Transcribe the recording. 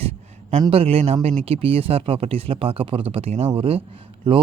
நண்பர்களே, நம்ம இன்றைக்கி பிஎஸ்ஆர் ப்ராப்பர்ட்டிஸில் பார்க்க போகிறது பார்த்திங்கன்னா ஒரு லோ